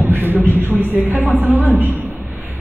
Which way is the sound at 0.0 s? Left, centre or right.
Right.